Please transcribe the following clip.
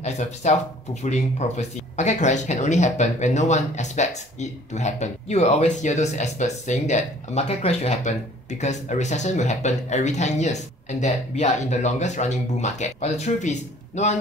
as a self-fulfilling prophecy. Market crash can only happen when no one expects it to happen. You will always hear those experts saying that a market crash will happen because a recession will happen every 10 years and that we are in the longest running bull market. But the truth is, no one